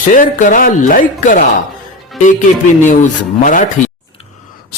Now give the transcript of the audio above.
Share करा, like करा. AKP news Marathi.